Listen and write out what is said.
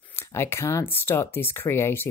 I can't stop this creative